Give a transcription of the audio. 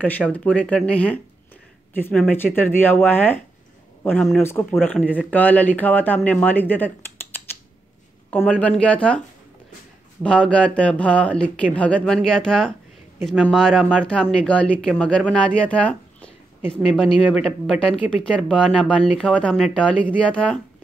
कर शब्द पूरे करने हैं, जिसमें हमें चित्र दिया हुआ है और हमने उसको पूरा करना। जैसे क ल लिखा हुआ था, हमने म लिख दिया था, कोमल बन गया था। भगत भ लिख के भगत बन गया था। इसमें मारा मर था, हमने ग लिख के मगर बना दिया था। इसमें बनी हुई बेटा बटन की पिक्चर, ब ना बन लिखा हुआ था, हमने ट लिख दिया था।